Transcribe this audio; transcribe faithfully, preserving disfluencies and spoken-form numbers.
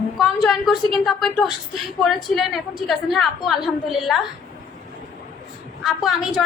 কম join করছি কিন্তু আপু একটু অসুস্থ হয়ে পড়েছিলেন, এখন ঠিক আছেন? হ্যাঁ আপু, আলহামদুলিল্লাহ। আপু আমি।